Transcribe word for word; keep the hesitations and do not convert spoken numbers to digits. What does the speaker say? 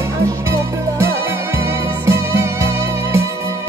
Aż poblask.